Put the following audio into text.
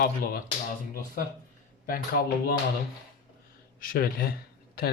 Kablo lazım dostlar. Ben kablo bulamadım. Şöyle.